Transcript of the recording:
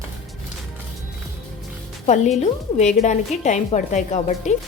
పల్లీలు వేగడానికి టైం పడతాయి కాబట్టి.